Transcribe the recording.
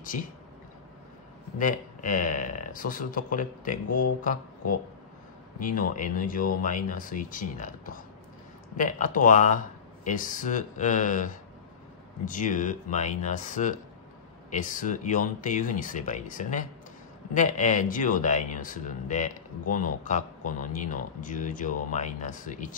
1で、そうするとこれって5括弧2の n 乗マイナス1になると。で、あとは S10 マイナス S4 っていうふうにすればいいですよね。で、10を代入するんで、5の括弧の2の10乗マイナス1。